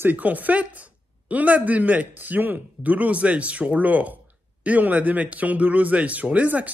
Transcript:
C'est qu'en fait, on a des mecs qui ont de l'oseille sur l'or et on a des mecs qui ont de l'oseille sur les actions.